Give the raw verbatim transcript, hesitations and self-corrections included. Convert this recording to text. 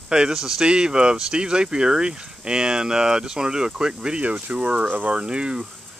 Hey, this is Steve of Steve's Apiary, and I uh, just want to do a quick video tour of our new